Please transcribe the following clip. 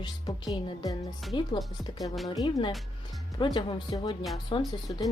Спокійне денне світло, ось таке воно рівне. Протягом всього дня сонце сюди.